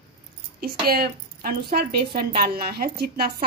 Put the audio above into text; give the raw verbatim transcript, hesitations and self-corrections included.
इसके अनुसार बेसन डालना है, जितना।